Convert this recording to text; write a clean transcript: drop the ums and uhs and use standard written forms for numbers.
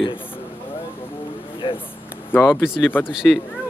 Yes. Non, en plus, il est pas touché.